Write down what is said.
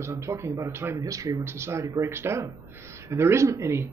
I'm talking about a time in history when society breaks down and there isn't any